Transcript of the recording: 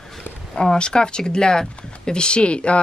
Шкафчик для вещей.